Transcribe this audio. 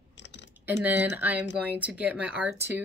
And then I am going to get my R2